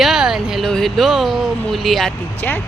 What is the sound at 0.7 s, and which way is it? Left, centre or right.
Speech, centre.